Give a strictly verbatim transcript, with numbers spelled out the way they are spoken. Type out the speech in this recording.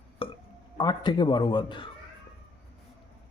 আট থেকে বারো বাদ।